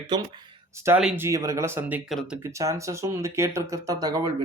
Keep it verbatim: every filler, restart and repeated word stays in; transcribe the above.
வரைக்கும் ஸ்டாலின்ஜி அவர்களை சந்திக்கிறதுக்கு சான்சஸும் வந்து கேட்டிருக்கிறதா தகவல்.